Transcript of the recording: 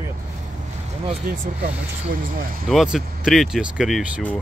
У нас день сурка, мы число не знаем. 23 скорее всего.